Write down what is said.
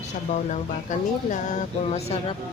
Sabaw ng baka nila, kung masarap.